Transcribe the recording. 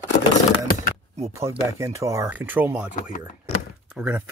This end will plug back into our control module here. We're going to